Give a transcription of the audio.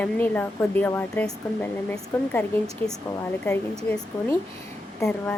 ఇలా కొద్దిగా వాటర్ వేసుకొని బెల్లం వేసుకొని కరిగించుకేసుకోవాలి. కరిగించుకేసుకొని తర్వాత.